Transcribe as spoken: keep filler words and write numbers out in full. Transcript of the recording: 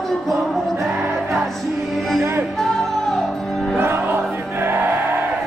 Como deve agir. Não.